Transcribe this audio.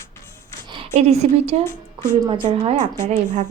এই রেসিপিটা খুবই মজার হয়, আপনারা এভাবে।